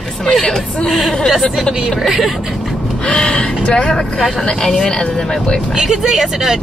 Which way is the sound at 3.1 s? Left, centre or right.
Left.